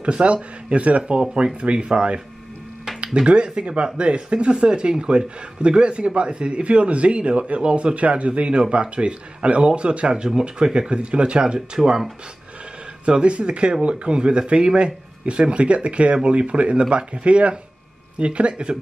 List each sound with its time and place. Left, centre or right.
0.0 s speech: right
3.3 s speech: right
13.0 s speech: right